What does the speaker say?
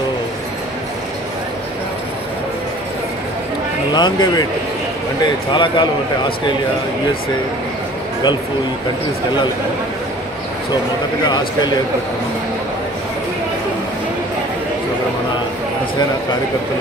Long wait అంటే చాలా కాలం, అంటే ఆస్ట్రేలియా, యుఎస్ఏ, గల్ఫ్ ఈ కంట్రీస్కి వెళ్ళాలి. సో మొదటగా ఆస్ట్రేలియాకి పెట్టుకున్నాం. సో అక్కడ మన జనసేన కార్యకర్తలు.